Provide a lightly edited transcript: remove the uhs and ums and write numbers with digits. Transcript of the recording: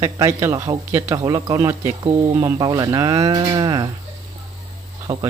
Qaib qaib coj los hau kiag rau hauv lauj kaub no ces kuj npau npau lawm na. Hau kom